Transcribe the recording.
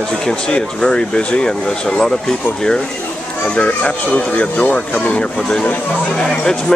As you can see, it's very busy and there's a lot of people here, and they absolutely adore coming here for dinner. It's